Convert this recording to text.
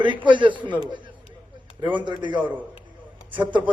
Request చేస్తున్నారు రేవంత్ రెడ్డి గారు, ఛత్రపతి.